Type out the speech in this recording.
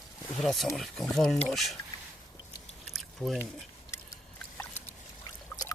Wracam rybką wolność. Płyń.